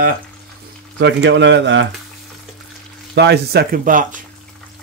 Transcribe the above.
So I can get one out there. That is the second batch.